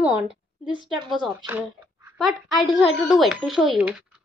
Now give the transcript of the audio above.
Want. This step was optional, but I decided to do it to show you.